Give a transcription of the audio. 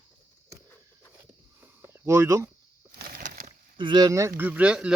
Koydum. Üzerine gübre.